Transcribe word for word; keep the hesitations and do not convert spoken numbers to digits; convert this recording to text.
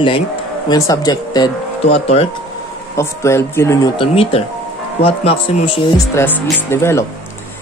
Length when subjected to a torque of twelve kilonewton meter. What maximum shearing stress is developed?